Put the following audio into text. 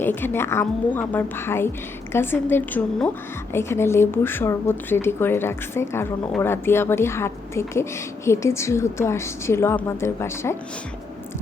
এখানে আম্মু আমার ভাই কাজিনদের জন্য এখানে লেবুর শরবত রেডি করে রাখছে, কারণ ওরা দিয়াবাড়ি হাট থেকে হেঁটে যেহেতু আসছিল আমাদের বাসায়।